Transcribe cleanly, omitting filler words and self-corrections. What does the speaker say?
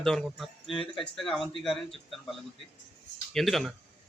అనుకుంటున్నారు? నేనైతే ఖచ్చితంగా అవంతి గారని చెప్తాను బల్లగుద్ది. ఎందుకన్నా?